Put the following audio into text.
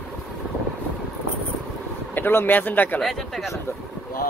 এটা হলো magenta colour, খুব সুন্দর।